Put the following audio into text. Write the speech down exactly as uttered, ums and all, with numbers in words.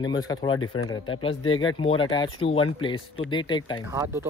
Animals का थोड़ा different रहता है, plus they get more attach to one place, तो they take time. हाथ धोता।